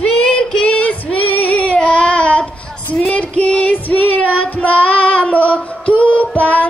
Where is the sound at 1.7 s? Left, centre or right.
Left.